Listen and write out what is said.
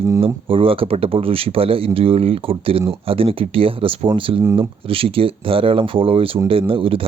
നിന്നും ഒഴിവാക്കപ്പെട്ടപ്പോൾ ഋഷി പല ഇന്റർവ്യൂകളിൽ കൊടുത്തിരുന്നു. അതിന് കിട്ടിയ റെസ്പോൺസിൽ നിന്നും ഋഷിക്ക് ധാരാളം ഫോളോവേഴ്സ് ഉണ്ട് എന്ന് ഒരു